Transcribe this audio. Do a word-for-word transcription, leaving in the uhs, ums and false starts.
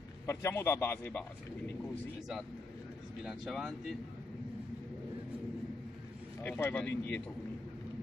Partiamo da base base, quindi così. Esatto, sbilancia avanti. E poi vado indietro, quindi.